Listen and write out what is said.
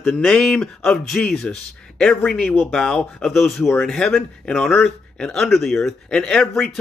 The name of Jesus, every knee will bow of those who are in heaven and on earth and under the earth, and every